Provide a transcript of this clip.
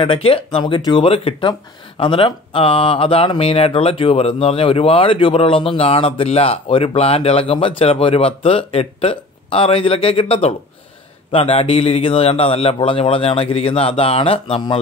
ഇടയ്ക്ക് നമുക്ക് ട്യൂബർ കിട്ടും. അന്നേരം അതാണ് മെയിനായിട്ടുള്ള ട്യൂബർ എന്ന് പറഞ്ഞാൽ ഒരുപാട് ട്യൂബറുകളൊന്നും കാണത്തില്ല. ഒരു പ്ലാന്റ് ഇളക്കുമ്പോൾ ചിലപ്പോൾ ഒരു 10, 8 ആ റേഞ്ചിലൊക്കെ കിട്ടത്തുള്ളൂ. ഇതാണ്ട് അടിയിലിരിക്കുന്നത് കണ്ടാൽ നല്ല പുളഞ്ഞ് പുളഞ്ഞ കണക്കിരിക്കുന്ന അതാണ് നമ്മൾ.